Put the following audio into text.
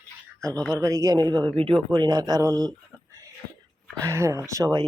আর বাবার বাড়ি গিয়ে আমি এইভাবে ভিডিও করি না, কারণ সবাই।